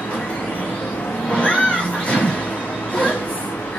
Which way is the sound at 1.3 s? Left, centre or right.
Left.